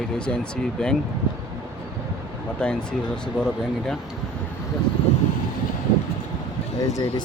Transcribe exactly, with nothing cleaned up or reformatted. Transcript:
এটা হচ্ছে NCB bank, বাটা NCB সবচেয়ে বড় ব্যাংক এটা, ঠিক আছে? এই যে।